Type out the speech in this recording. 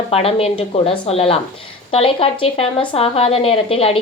படம் என்று கூட சொல்லலாம். தொலைக்காட்சி ஃபேமஸ் ஆகாத நேரத்தில்.